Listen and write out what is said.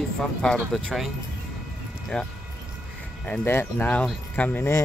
Front part of the train. Yeah. And that now coming in.